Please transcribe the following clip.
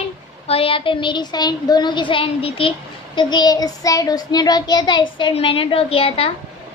और यहाँ पे मेरी साइन, दोनों की साइन दी थी, क्योंकि इस साइड उसने ड्रॉ किया था, इस साइड मैंने ड्रॉ किया था।